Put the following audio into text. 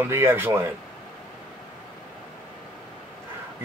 DXLand.